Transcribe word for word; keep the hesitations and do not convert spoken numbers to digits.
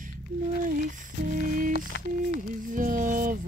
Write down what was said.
My face is of.